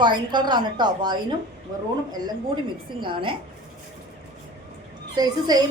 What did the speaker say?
Wine കളറാണ് കേട്ടോ. വൈനും മെറൂണും എല്ലാം കൂടി മിക്സിംഗ് ആണ്. Size same.